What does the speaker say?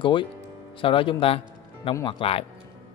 Cuối. Sau đó chúng ta đóng ngoặc lại.